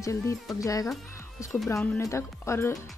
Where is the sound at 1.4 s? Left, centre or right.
Left.